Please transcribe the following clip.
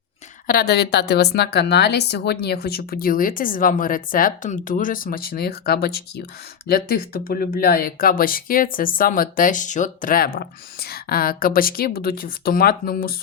Рада вітати вас на каналі. Сьогодні я хочу поділитись з вами рецептом дуже смачних кабачків. Для тих, хто полюбляє кабачки, це саме те, що треба. Кабачки будуть в томатному